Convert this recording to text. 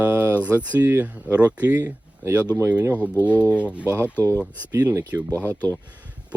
За ці роки, я думаю, у нього було багато спільників, багато.